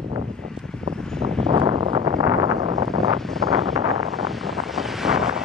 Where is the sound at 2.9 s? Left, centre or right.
Centre.